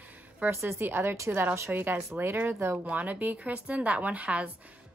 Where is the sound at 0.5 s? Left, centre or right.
Right.